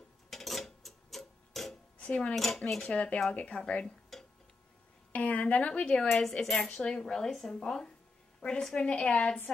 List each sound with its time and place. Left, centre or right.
0.3 s clock: centre
2.0 s speech: left
2.3 s speech: centre
2.7 s speech: centre
3.3 s a woman's voice: left
4.1 s tick-tock: centre
5.1 s a woman's voice: left
6.0 s speech: centre
6.7 s a woman's voice: centre